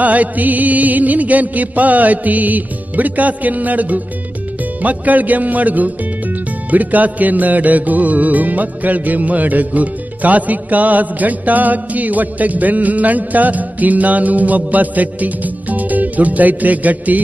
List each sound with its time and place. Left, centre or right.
0.0 s speech: right